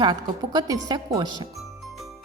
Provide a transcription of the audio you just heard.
Покотився кошик.